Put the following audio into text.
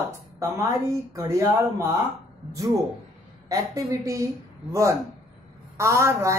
તમારી ઘડિયાળમાં જુઓ. એક્ટિવિટી 1. આ.